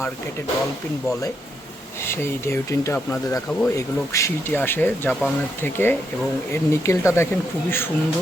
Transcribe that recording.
মার্কেটে ডলফিন বলে, সেই ঢেউটিনটা আপনাদের দেখাবো। এগুলো শিটে আসে জাপানের থেকে এবং এর নিকেলটা দেখেন খুবই সুন্দর।